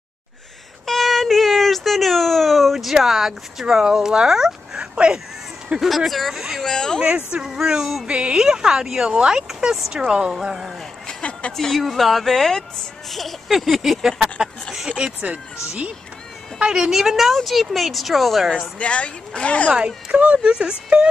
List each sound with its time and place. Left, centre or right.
0.8 s a sound: centre
4.9 s speech: centre
5.8 s speech: centre
6.6 s speech: centre
7.0 s speech: right
7.4 s speech: centre
8.1 s speech: centre
10.4 s speech: centre
11.1 s a sound: left
11.5 s speech: centre
16.5 s speech: centre
18.8 s speech: left
20.1 s speech: right
20.4 s speech: centre